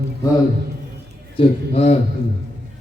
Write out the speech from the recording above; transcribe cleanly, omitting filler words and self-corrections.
Hal. Cek. Hal.